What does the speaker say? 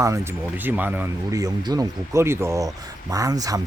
하는지 모르지만은 우리 영주는 국거리도 13,000.